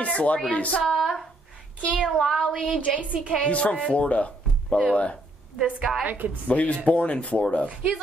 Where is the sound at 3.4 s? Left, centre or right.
Left.